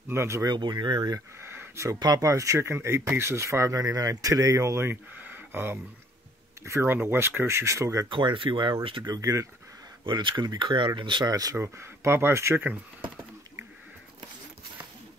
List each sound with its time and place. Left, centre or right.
0.1 s speech: right
0.5 s speech: right
1.4 s a sound: right
2.0 s speech: right
2.2 s speech: right
5.1 s a sound: right
6.6 s speech: right
8.1 s speech: right
9.1 s speech: right
10.0 s speech: right
11.5 s speech: right